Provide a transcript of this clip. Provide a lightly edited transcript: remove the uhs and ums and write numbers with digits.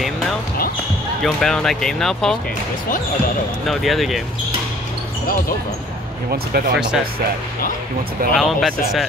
Game now? Huh? You want to bet on that game now, Paul? Which game? This one or the other one? No, the other game. That was over. He wants to bet on the whole set. Huh? He wants to bet on the whole I want to bet the set.